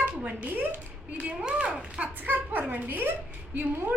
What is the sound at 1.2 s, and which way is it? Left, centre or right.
Speech, right.